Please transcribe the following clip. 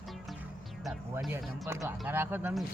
ભુવાજી, આ ચંપલ તો આગળ રાખો તમે.